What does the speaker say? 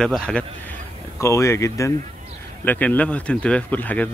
ده بقى حاجات قوية جدا، لكن لفت انتباهي في كل الحاجات.